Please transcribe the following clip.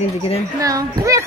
Need to get in? No. Come here.